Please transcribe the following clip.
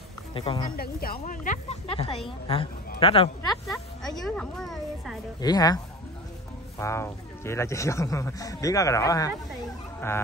Để con. Anh đừng trộn, rách rách tiền. Hả? Rách không? Rách rách ở dưới không có xài được. Vậy hả? Wow, chị là chị con biết rất là rõ ha. Rách tiền. À.